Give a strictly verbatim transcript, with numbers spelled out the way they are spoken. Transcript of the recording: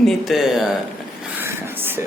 এমনিতে আছে।